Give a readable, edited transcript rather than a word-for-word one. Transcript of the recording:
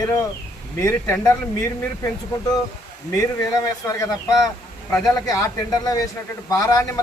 మీరు టెండర్లు మీరు పెంచుకుంటూ మీరు వేలం వేస్తున్నారు కదా తప్ప ప్రజలకి ఆ టెండర్లో వేసినటువంటి భారాన్ని.